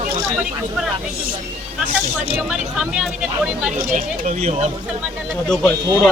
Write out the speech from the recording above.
આતંકવાદી અમારી સામે આવીને ગોળી મારી દે છે. મુસલમાનને. થોડો.